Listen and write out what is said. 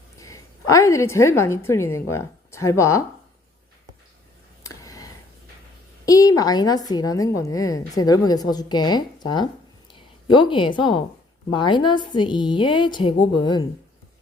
아이들이 제일 많이 틀리는 거야. 잘 봐. 이 마이너스 2라는 거는 제가 넓은 데 써줄게. 자, 여기에서 마이너스 2의 제곱은